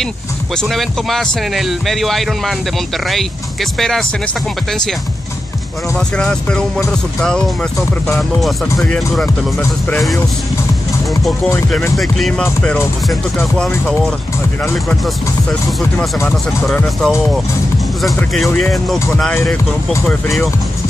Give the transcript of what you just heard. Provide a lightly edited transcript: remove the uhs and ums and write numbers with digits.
Pues un evento más en el medio Ironman de Monterrey. ¿Qué esperas en esta competencia? Bueno, más que nada espero un buen resultado. Me he estado preparando bastante bien durante los meses previos. Un poco inclemente el clima, pero pues siento que ha jugado a mi favor. Al final de cuentas, pues, estas últimas semanas el Torreón ha estado pues, entre que lloviendo, con aire, con un poco de frío.